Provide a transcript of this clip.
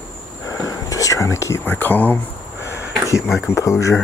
Just trying to keep my calm, keep my composure.